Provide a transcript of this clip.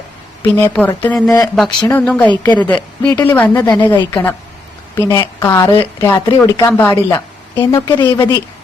പിന്നെ പുറത്തുനിന്ന് ഭക്ഷണമൊന്നും കഴിക്കരുത്, വീട്ടിൽ വന്ന് തന്നെ കഴിക്കണം. പിന്നെ കാറ് രാത്രി ഓടിക്കാൻ പാടില്ല എന്നൊക്കെ രേവതി.